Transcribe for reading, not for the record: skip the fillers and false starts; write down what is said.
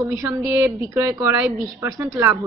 Commission দিয়ে বিক্রয় করায় 20% লাভ।